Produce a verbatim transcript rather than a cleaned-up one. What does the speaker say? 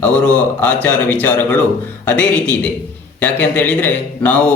ಅವರು ಆಚಾರ ವಿಚಾರಗಳು ಅದೇ ರೀತಿ ಇದೆ. ಯಾಕೆ ಅಂತ ಹೇಳಿದರೆ ನಾವು.